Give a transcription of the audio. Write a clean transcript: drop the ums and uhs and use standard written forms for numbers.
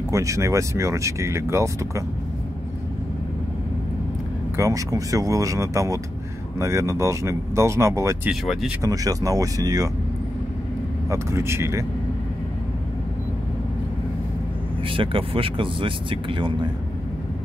Конченой восьмерочки или галстука. Камушком все выложено. Там вот, наверное, должна была течь водичка, но сейчас на осень ее отключили. И вся кафешка застекленная.